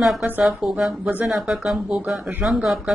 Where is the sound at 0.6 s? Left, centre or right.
Centre.